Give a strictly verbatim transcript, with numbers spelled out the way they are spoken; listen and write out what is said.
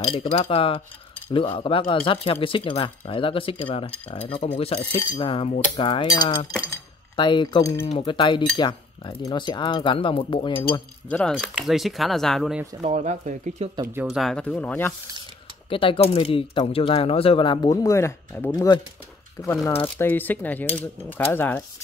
Đấy, để các bác uh, lựa, các bác uh, dắt cho em cái xích này vào. Đấy, dắt cái xích này vào này. Đấy, nó có một cái sợi xích và một cái uh, tay công, một cái tay đi kèm. Đấy, thì nó sẽ gắn vào một bộ này luôn. Rất là dây xích khá là dài luôn, em sẽ đo bác về kích thước, tổng chiều dài các thứ của nó nhá. Cái tay công này thì tổng chiều dài của nó rơi vào là bốn mươi này. Đấy, bốn mươi. Cái phần uh, tay xích này thì nó cũng khá là dài đấy.